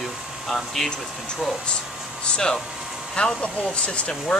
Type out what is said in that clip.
gauge with controls. So how the whole system works.